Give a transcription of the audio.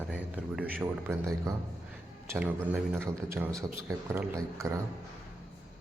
आहे. तर व्हिडिओ शेवटपर्यंत ऐका. चॅनलवर नवीन असाल तर चॅनल सबस्क्राईब करा, लाईक करा.